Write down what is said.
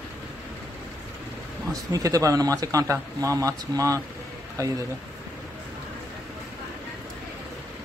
মাছ তুমি খেতে পারবে না, মাছে কাঁটা। মা মাছ মা খাইয়ে দেবে।